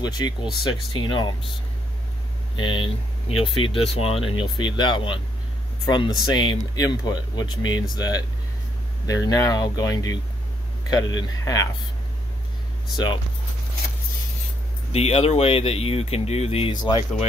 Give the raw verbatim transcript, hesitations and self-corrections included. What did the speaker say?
Which equals sixteen ohms. And you'll feed this one and you'll feed that one from the same input, which means that they're now going to cut it in half. So the other way that you can do these, like the way